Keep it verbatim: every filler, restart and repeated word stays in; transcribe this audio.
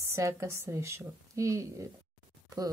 Circus ratio. И.